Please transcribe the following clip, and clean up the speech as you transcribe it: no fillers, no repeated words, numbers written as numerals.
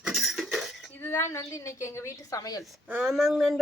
இதுதான் வந்து இன்னைக்கு எங்க வீட்டு சமையல். ஆமாங்க.